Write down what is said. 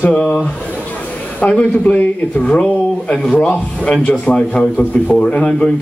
I'm going to play it raw and rough and just like how it was before. And I'm going